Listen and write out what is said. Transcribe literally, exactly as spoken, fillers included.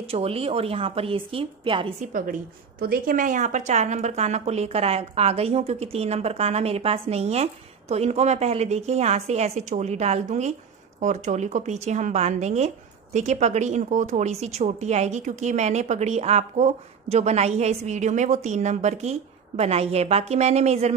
चोली और यहाँ पर ये इसकी प्यारी सी पगड़ी। तो देखिए मैं यहाँ पर चार नंबर काना को लेकर आ, आ गई हूँ क्योंकि तीन नंबर काना मेरे पास नहीं है। तो इनको मैं पहले देखिए यहाँ से ऐसे चोली डाल दूंगी और चोली को पीछे हम बांध देंगे। देखिए पगड़ी इनको थोड़ी सी छोटी आएगी क्योंकि मैंने पगड़ी आपको जो बनाई है इस वीडियो में वो तीन नंबर की बनाई है। बाकी मैंने मेजरमेंट।